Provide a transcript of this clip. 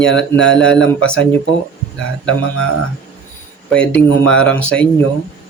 Nalalampasan nyo po lahat ng mga pwedeng humarang sa inyo.